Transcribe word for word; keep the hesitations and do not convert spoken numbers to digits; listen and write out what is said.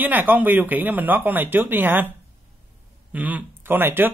Dưới này con vi điều khiển nên mình nói con này trước đi ha. Ừ, con này trước.